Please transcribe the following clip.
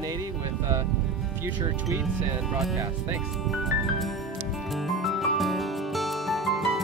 80 with future tweets and broadcasts. Thanks.